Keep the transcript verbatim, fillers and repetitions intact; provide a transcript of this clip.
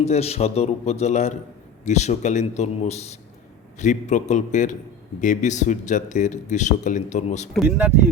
সদর উপজেলার গ্রীষ্মকালীন তরমুজ ফ্রি প্রকল্পের বেবি সুইট জাতের গ্রীষ্মকালীন তরমুজ। বিন্নাটি।